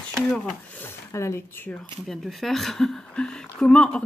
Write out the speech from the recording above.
À la lecture, on vient de le faire. Comment